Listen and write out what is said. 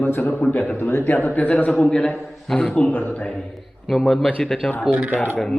मग सगळं फुल पॅक करतो. म्हणजे ते आता त्याचा कसा कोंब केलाय, असंच कोंब करतो तयारी. मग मधमाशी त्याच्यावर कोंब तयार करणार.